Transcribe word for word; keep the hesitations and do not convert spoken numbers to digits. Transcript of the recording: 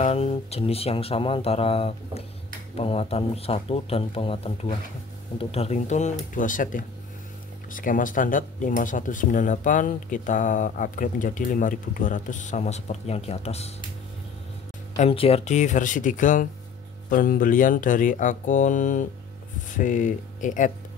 Jenis yang sama antara penguatan satu dan penguatan dua. Untuk Darlington dua set ya. Skema standar lima satu sembilan delapan kita upgrade menjadi lima ribu dua ratus sama seperti yang di atas. M J R D versi tiga, pembelian dari akun V E.